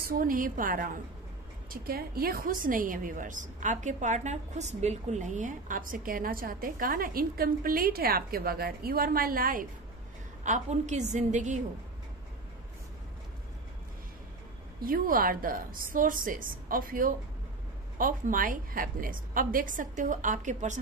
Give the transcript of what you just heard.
सो नहीं पा रहा हूँ, ठीक है। ये खुश नहीं है व्यूअर्स, आपके पार्टनर खुश बिल्कुल नहीं है। आपसे कहना चाहते हैं, कहा ना इनकम्प्लीट है आपके बगैर। You are my life, आप उनकी जिंदगी हो। You are the sources of my happiness. अब देख सकते हो आपके पर्सन।